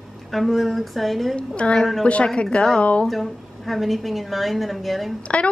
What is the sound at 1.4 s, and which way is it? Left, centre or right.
A woman's voice, left.